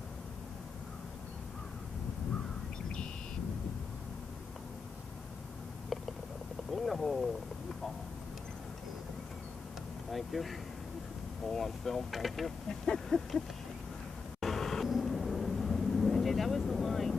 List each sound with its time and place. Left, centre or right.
6.7 s a sound: centre
10.1 s speech: centre
11.5 s speech: centre
14.4 s vehicle: centre